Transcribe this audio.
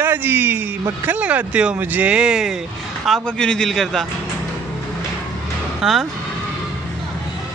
जी मक्खन लगाते हो मुझे, आपका क्यों नहीं दिल करता? हाँ।